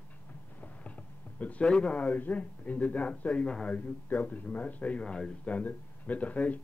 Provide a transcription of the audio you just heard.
Het zeven huizen, inderdaad zeven huizen, telt u ze maar, zeven huizen staan er, met de G.